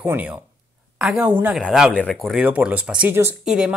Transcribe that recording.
Junio. Haga un agradable recorrido por los pasillos y demás.